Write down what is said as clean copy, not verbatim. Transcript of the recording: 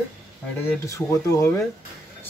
আর এটাকে একটু শুকোতেও হবে।